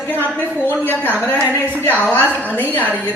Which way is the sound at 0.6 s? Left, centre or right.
Left.